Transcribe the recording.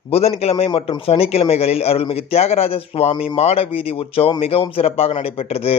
புதன்கிழமை மற்றும் சனிக்கிழமைகளில் அருள்மிகு தியாகராஜ சுவாமி மாட வீதி உற்சவம் மிகவும் சிறப்பாக நடைபெற்றது.